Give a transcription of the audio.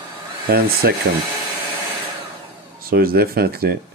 And second. So it's definitely